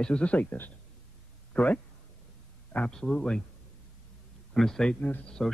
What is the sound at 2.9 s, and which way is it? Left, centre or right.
Speech, centre.